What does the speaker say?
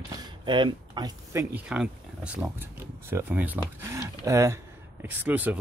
I think you can. It's locked. See that for me? It's locked. Exclusive.